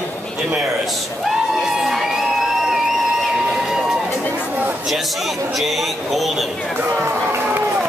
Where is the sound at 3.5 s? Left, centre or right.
Centre.